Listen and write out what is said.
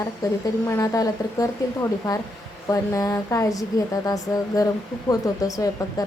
कधीतरी मनात आलं तर करतील थोडीफार, पण काळजी घेतात. असं गरम खूप होत होतं स्वयंपाक.